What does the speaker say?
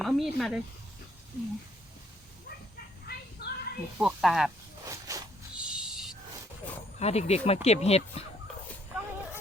เอามีดมาเลย เห็ดปวกตาบ พาเด็กๆมาเก็บเห็ด